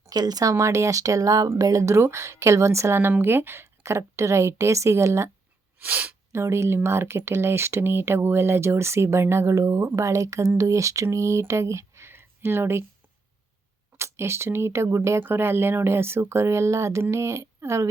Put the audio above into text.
ಕೆಲಸ ಮಾಡಿ ಅಷ್ಟೆಲ್ಲ ಬೆಳೆದ್ರು ಕೆಲವೊಂದು ಸಲ ನಮಗೆ ಕರೆಕ್ಟ್ ರೈಟೇ ಸಿಗಲ್ಲ. ನೋಡಿ ಇಲ್ಲಿ ಮಾರ್ಕೆಟೆಲ್ಲ ಎಷ್ಟು ನೀಟಾಗಿ ಹೂವೆಲ್ಲ ಜೋಡಿಸಿ, ಬಣ್ಣಗಳು, ಬಾಳೆಕಂದು ಎಷ್ಟು ನೀಟಾಗಿ ಇಲ್ಲಿ ನೋಡಿ ಎಷ್ಟು ನೀಟಾಗಿ ಗುಡ್ಡೆ ಹಾಕವ್ರೆ. ಅಲ್ಲೇ ನೋಡಿ ಹಸು ಕರು ಎಲ್ಲ ಅದನ್ನೇ.